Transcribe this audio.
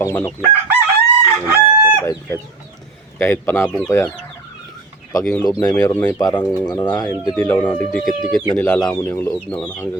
Pang manok niya. Hindi na makakasurvive kahit panabong pa yan. Pag yung loob na meron na yung parang ano na, yung didilaw na didikit-dikit na nilalamon yung loob ng ano hanggang.